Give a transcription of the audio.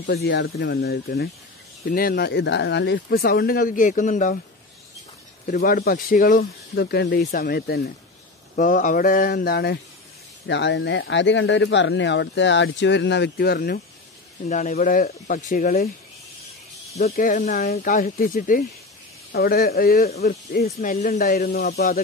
ഇപ്പോൾ സിയാറത്തിന് വന്നിരിക്കുന്നത്. പിന്നെ നല്ല ഇപ്പോൾ സൗണ്ട് നിങ്ങൾക്ക് കേൾക്കുന്നുണ്ടോ? ഒരുപാട് പക്ഷികളും ഇതൊക്കെ ഉണ്ട് ഈ സമയത്ത് തന്നെ. അപ്പോൾ അവിടെ എന്താണ് ആദ്യം കണ്ടവർ പറഞ്ഞു, അവിടുത്തെ അടിച്ചു വരുന്ന വ്യക്തി പറഞ്ഞു എന്താണ് ഇവിടെ പക്ഷികൾ ഇതൊക്കെ എന്താണ് കാഷ്ടിച്ചിട്ട് അവിടെ ഒരു വൃത്തി സ്മെല്ലുണ്ടായിരുന്നു. അപ്പോൾ.